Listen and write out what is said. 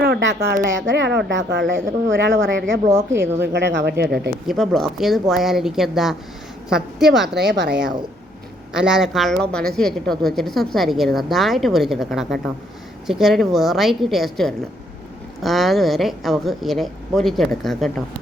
ഉണ്ടാക്കാനുള്ളത്, അങ്ങനെയാണോ ഉണ്ടാക്കാനുള്ളത് എന്നൊക്കെ ഒരാൾ പറയുന്നത് ഞാൻ ബ്ലോക്ക് ചെയ്തു നിങ്ങളുടെ കമൻറ്റ് കണ്ടിട്ട്. എനിക്കിപ്പോൾ ബ്ലോക്ക് ചെയ്ത് പോയാൽ എനിക്കെന്താ, സത്യം മാത്രമേ പറയാവൂ, അല്ലാതെ കള്ളം മനസ്സിൽ വെച്ചിട്ടൊന്നും വെച്ചിട്ട് സംസാരിക്കരുത്. നന്നായിട്ട് പൊരിച്ചെടുക്കണം കേട്ടോ. ചിക്കനൊരു വെറൈറ്റി ടേസ്റ്റ് വരണം, അതുവരെ നമുക്ക് ഇങ്ങനെ പൊരിച്ചെടുക്കാം കേട്ടോ.